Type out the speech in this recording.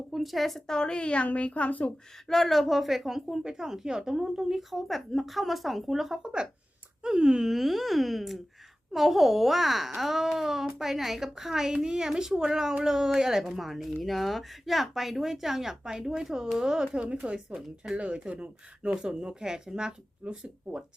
คุณแชร์ story อย่างมีความสุขเลิศเลอ perfect ของคุณไปท่องเที่ยวตรงนู้นตรงนี้เขาแบบมาเข้ามาส่องคุณแล้วเขาก็แบบ อืมโมโหอ่ะ เออ ไปไหนกับใครเนี่ย ไม่ชวนเราเลยอะไรประมาณนี้นะ อยากไปด้วยจังอยากไปด้วยเธอ เธอไม่เคยสนฉันเลย เธอ no สน no care ฉันมากรู้สึกปวด